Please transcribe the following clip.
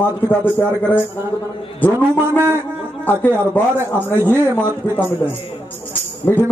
माता पिता ते प्यार करे, जो नू माने अके हर बार हमने ये माता पिता मिले। मीठे।